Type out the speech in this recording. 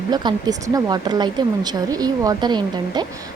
లో కనిపిస్తున్న వాటర్లో అయితే ముంచారు. ఈ వాటర్ ఏంటంటే